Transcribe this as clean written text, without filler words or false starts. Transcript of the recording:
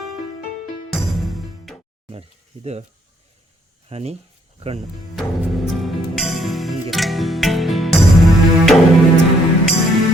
ನೋಡಿ, ಇದು ಹನಿ ಕಣ್ಣು ಹಿಂಗೆ.